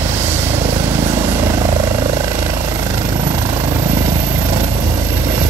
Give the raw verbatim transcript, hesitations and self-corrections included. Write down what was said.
(no speech)